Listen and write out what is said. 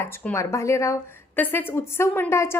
राजकुमार भालेराव तसेच उत्सव मंडळाच्या.